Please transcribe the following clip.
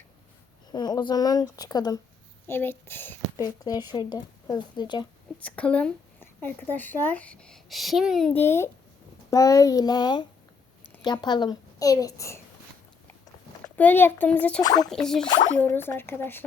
Hı, o zaman çıkalım. Evet. Bekle şurada hızlıca. Çıkalım arkadaşlar. Şimdi Böyle yapalım. Evet. Böyle yaptığımızda çok çok özür istiyoruz arkadaşlar.